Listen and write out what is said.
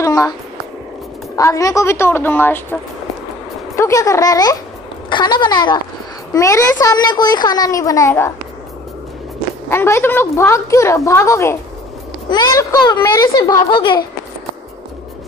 दूंगा, आदमी को भी तोड़ दूंगा आज तो। तू क्या कर रहा है रे? खाना बनाएगा? मेरे सामने कोई खाना नहीं बनाएगा। एंड भाई तुम लोग भाग क्यों रहे हो? भागोगे मेरे से भागोगे?